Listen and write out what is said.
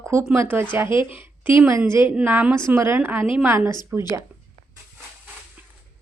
खूप महत्त्वाची आहे, ती म्हणजे नामस्मरण आणि मानसपूजा.